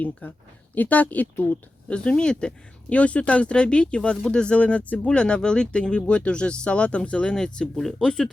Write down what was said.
І так, і тут. Розумієте? І ось отак зробіть, і у вас буде зелена цибуля. На Великдень ви будете вже з салатом зеленої цибулі. Ось.